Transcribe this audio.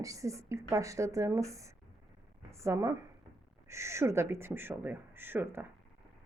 Siz ilk başladığınız zaman şurada bitmiş oluyor. Şurada.